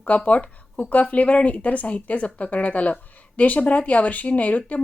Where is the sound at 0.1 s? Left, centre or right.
Left.